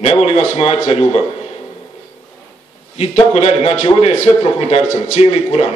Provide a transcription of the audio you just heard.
Ne voli vas smatrati za ljubav. I tako dalje. Znači, ovdje je sve prokomentarisano, cijeli Kuran.